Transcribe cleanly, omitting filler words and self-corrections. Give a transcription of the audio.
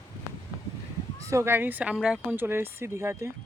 So guys, আমরা এখন চলে এসেছি দীঘাতে।